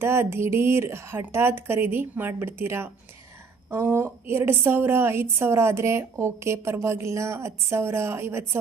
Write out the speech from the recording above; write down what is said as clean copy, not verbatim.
ದಿಢೀರ್ ಹಠಾತ್ ಖರೀದಿ ಮಾಡಿಬಿಡ್ತೀರಾ. 2,000 5,000 ಆದರೆ ಓಕೆ, ಪರವಾಗಿಲ್ಲ. 10,000 50,000.